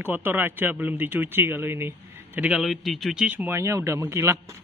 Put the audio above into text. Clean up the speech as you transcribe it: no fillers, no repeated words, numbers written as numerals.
Kotor aja, belum dicuci kalau ini. Jadi kalau dicuci semuanya udah mengkilap.